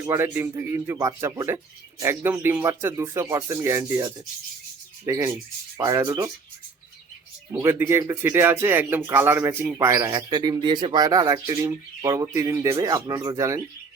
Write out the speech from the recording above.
একবারে ডিম থেকে কিন্তু বাচ্চা ফোটে, একদম ডিম বাচ্চা 200% গ্যারান্টি আছে। দেখে নিন পায়রা দুটো, মুখের দিকে একটু ছিটে আছে, একদম কালার ম্যাচিং পায়রা। একটা ডিম দিয়েছে পায়রা, আর একটা ডিম পরবর্তী দিন দেবে, আপনারা তো জানেন।